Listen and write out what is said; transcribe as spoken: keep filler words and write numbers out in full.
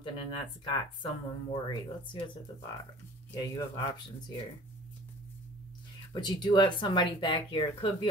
And that's got someone worried. Let's see what's at the bottom. Yeah, you have options here. But you do have somebody back here. It could be